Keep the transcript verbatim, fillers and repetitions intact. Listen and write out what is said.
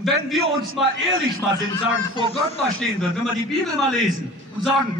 Wenn wir uns mal ehrlich mal sind, sagen, vor Gott mal stehen würden, wenn wir die Bibel mal lesen und sagen,